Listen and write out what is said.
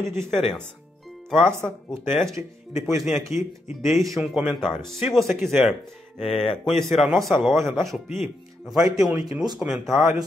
Diferença. Faça o teste e depois vem aqui e deixe um comentário. Se você quiser conhecer a nossa loja da Shopee, vai ter um link nos comentários.